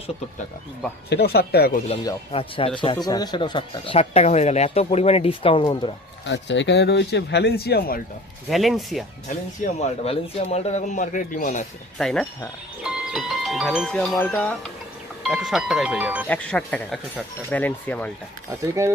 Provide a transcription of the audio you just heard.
70 টাকা। বাহ। সেটাও 60 টাকা করে দিলাম, যাও। যেটা 70 করেছে সেটাও 60 টাকা। 60 টাকা হয়ে গেল, এত পরিমাণে ডিসকাউন্ট বন্ধুরা। আচ্ছা, এখানে রয়েছে ভ্যালেন্সিয়া মালটা। ভ্যালেন্সিয়া। ভ্যালেন্সিয়া মালটা, ভ্যালেন্সিয়া মালটার এখন মার্কেটে ডিমান্ড আছে। তাই না? হ্যাঁ। এই ভ্যালেন্সিয়া মালটা 160 টাকায় পেয়ে যাবে। 160 টাকায়। 160 টাকা। ভ্যালেন্সিয়া মালটা। আচ্ছা, এখানে।